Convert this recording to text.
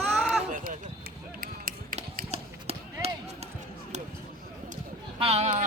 하나.